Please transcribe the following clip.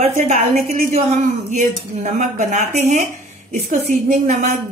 ऊपर से डालने के लिए जो हम ये नमक बनाते हैं, इसको सीजनिंग नमक।